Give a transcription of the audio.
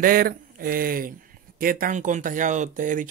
Qué tan contagiado te he dicho.